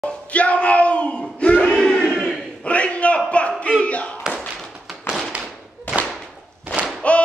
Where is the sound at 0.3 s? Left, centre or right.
Left.